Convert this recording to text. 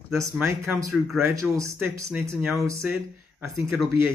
This may come through gradual steps, Netanyahu said. I think it'll be a